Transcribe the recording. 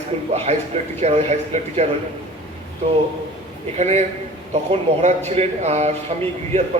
High স্কুলের teacher হই, high স্কুলের টিচার হই। তো এখানে তখন মহারাজ ছিলেন স্বামী গিরিজাত্মা।